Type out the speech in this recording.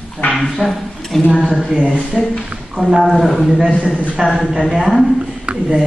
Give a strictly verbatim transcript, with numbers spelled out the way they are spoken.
Francia, è nato a Trieste, collabora con diverse testate italiane ed è